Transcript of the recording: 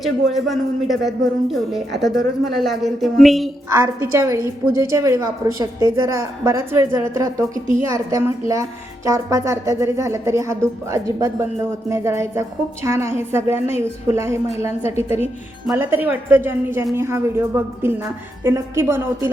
गोळे बनवून मी डब्यात भरून ठेवले. आता दररोज मला लागेल तेव्हा मी आरतीच्या वेळी, पूजेच्या वेळी वापरू शकते. जरा बराच वेळ जळत राहतो. कितीही आरत्या म्हटल्या, 4-5 आरत्या जरी झाल्या तरी हा धूप अजिबात बंद होत नाही जळायचा. खूप छान आहे, सगळ्यांना युजफुल आहे, महिलांसाठी तरी. मला तरी वाटतं ज्यांनी ज्यांनी हा व्हिडिओ बघतील ना ते नक्की बनवतील.